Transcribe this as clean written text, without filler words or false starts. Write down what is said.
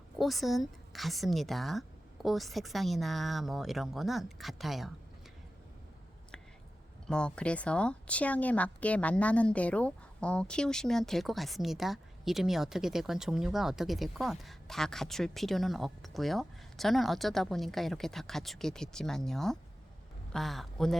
꽃은 같습니다. 꽃 색상이나 뭐 이런 거는 같아요. 뭐 그래서 취향에 맞게 만나는 대로 키우시면 될 것 같습니다. 이름이 어떻게 되건 종류가 어떻게 됐건 다 갖출 필요는 없고요. 저는 어쩌다 보니까 이렇게 다 갖추게 됐지만요. 와, 오늘.